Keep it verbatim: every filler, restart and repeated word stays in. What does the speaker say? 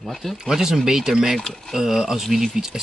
Wat? Wat is een beter merk uh, als Wheelie Fiets?